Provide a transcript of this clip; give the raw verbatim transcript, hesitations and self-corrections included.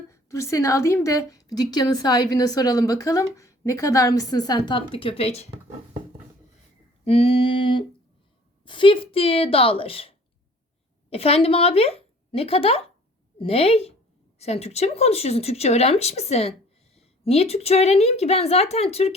Dur seni alayım da bir dükkanın sahibine soralım bakalım. Ne kadar mısın sen tatlı köpek? Hmm, fifty dollar. Efendim abi? Ne kadar? Ney? Sen Türkçe mi konuşuyorsun? Türkçe öğrenmiş misin? Niye Türkçe öğreneyim ki? Ben zaten Türk.